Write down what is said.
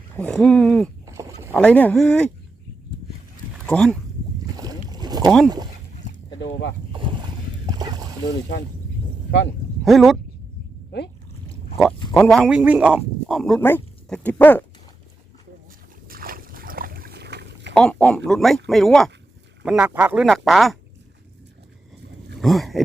โอ้โห อะไรเนี่ย เฮ้ย ก่อน ก่อน กระโดป่ะ กระโดหรือช่อน ช่อน เฮ้ยหลุด เฮ้ย ก่อนก่อนวางวิ่งวิ่งอ้อมอ้อมหลุดไหม gripper อ้อมอ้อมหลุดไหมไม่รู้อ่ะ มันหนักผักหรือหนักปลา เฮ้ยไอ้